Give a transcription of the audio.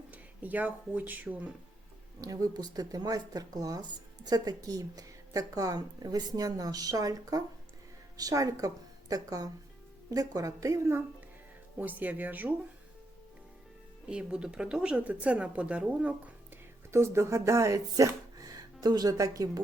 Я хочу випустити майстер-клас. Це така весняна шалька. Шалька така декоративна. Ось я в'яжу і буду продовжувати. Це на подарунок. Хто здогадається, то вже так і буде.